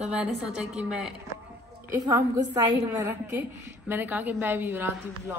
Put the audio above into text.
तो मैंने सोचा कि मैं इफाम को साइड में रख के मैंने कहा कि मैं भी बनाती हूँ व्लॉग।